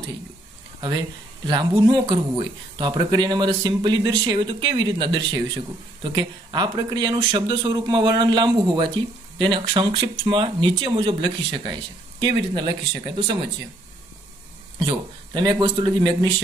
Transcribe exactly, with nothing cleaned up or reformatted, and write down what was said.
થઈ ગયું. હવે લાંબુ ન કરવું હોય તો આ પ્રક્રિયાને મારે સિમ્પલી દર્શાવી તો કેવી રીતના દર્શાવી શકું? તો કે આ પ્રક્રિયાનું શબ્દ સ્વરૂપમાં વર્ણન લાંબુ હોવાથી તેને સંક્ષિપ્તમાં નીચે મુજબ લખી શકાય છે. કેવી રીતના લખી શકાય તો સમજીએ. જો તમે એક વસ્તુ લીધી, મેગ્નેશિયમ.